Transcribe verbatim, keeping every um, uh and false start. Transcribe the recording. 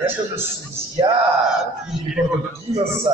Конечно же, судья книги рекордов Гиннесса.